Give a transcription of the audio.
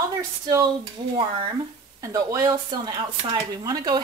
While they're still warm and the oil's still on the outside, we want to go